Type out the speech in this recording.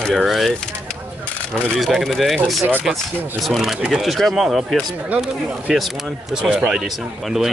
Be all right. Remember these back in the day? These rockets? This one might be good. Just grab them all. They're all PS1. This one's probably decent. Bundling.